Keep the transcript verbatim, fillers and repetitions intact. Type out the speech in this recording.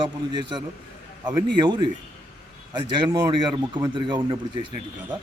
చేశారు. అవన్నీ ఎవరు? అది జగన్మోహన్ రెడ్డి గారు ముఖ్యమంత్రిగా ఉన్నప్పుడు చేసినట్టు కదా.